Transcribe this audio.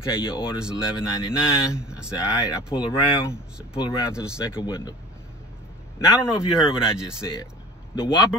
Okay, your order's $11.99. I said, all right, I pull around. So pull around to the second window. Now, I don't know if you heard what I just said. The Whopper.